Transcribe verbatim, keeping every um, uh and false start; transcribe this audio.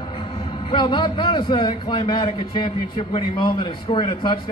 Well, not, not as a climatic a championship winning moment as scoring a touchdown.